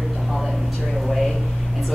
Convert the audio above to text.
To haul that material away. And so